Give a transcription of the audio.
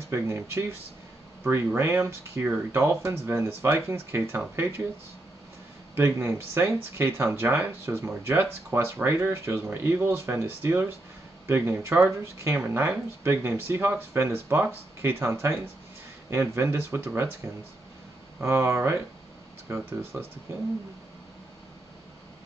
Big Name Chiefs, Bree Rams, Kier Dolphins, Venice Vikings, K-Town Patriots, Big Name Saints, K-Town Giants, Josmar Jets, Quest Raiders, Josmar Eagles, Venice Steelers, Big Name Chargers, Cameron Niners, Big Name Seahawks, Venice Bucks, K-Town Titans, and Venice with the Redskins. All right, let's go through this list again.